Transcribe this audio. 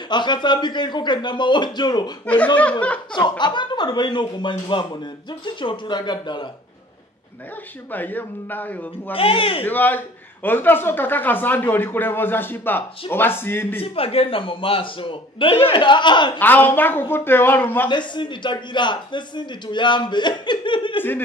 Akatambi kaliko kenamawojjolo wenna. So abantu bano balina okumanyibwamu ne kikyotulaga ddala. Naye Sheebah ye munayo ozitasooka kakasa nti oli ku level za Sheebah oba Cindy. Sheebah genda mu maaso, naye awo makukudde ewaluma. Ne Cindy tagira, ne Cindy tuyambe. Cindy.